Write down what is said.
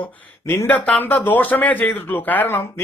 നിന്റെ തന്ത ദോഷമേ ചെയ്തിട്ടുള്ളൂ. കാരണം.